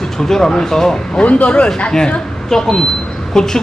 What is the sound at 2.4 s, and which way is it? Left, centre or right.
Speech, centre.